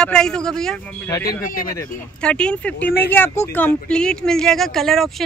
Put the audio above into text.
Price होगा भैया? 1350 में दे दूंगा। 1350 में ये आपको कंप्लीट मिल जाएगा। Colour option.